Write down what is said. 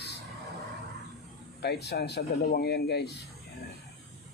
Kahit saan sa dalawang yan, guys. Yan.